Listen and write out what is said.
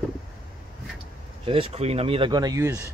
So this queen I'm either going to use